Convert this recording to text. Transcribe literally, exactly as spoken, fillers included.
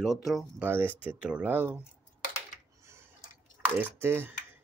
El otro va de este otro lado. Este.